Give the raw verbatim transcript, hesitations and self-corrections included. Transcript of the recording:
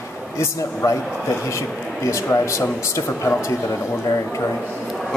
Isn't it right that he should be ascribed some stiffer penalty than an ordinary attorney?